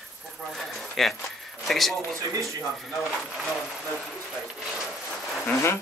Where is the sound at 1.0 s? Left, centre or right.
Centre.